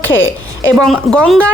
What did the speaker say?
এবং গঙ্গা।